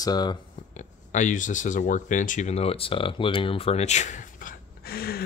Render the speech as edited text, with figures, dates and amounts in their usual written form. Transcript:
I use this as a workbench, even though it's living room furniture.